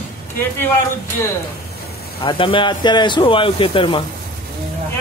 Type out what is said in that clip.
ખેતી વાળું જ છે. હા, તમે અત્યારે શું વાયું ખેતરમાં?